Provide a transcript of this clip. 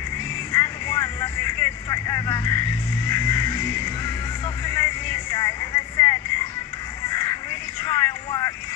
And 1. Lovely, good, straight over. Soften those knees, guys. As I said, really try and work.